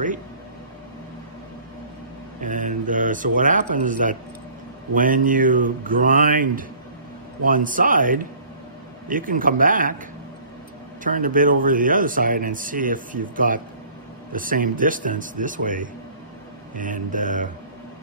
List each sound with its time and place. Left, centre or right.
2.4 s speech: right
11.1 s speech: right